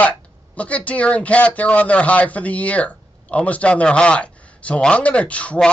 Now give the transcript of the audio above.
Look at Deer and Cat. They're on their high for the year. Almost on their high. So I'm going to try.